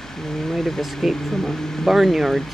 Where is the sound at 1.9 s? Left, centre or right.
Centre.